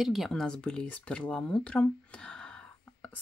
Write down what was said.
Серьги у нас были и с перламутром.